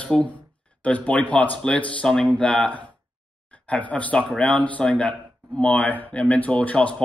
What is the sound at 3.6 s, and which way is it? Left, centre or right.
Speech, left.